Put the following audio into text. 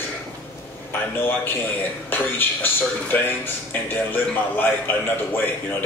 I know I can't preach certain things and then live my life another way. You know,